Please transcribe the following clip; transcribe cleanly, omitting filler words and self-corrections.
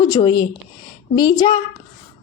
જોઈએ. બીજા.